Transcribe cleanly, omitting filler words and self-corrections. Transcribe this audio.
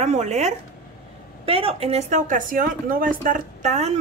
A moler, pero en esta ocasión no va a estar tan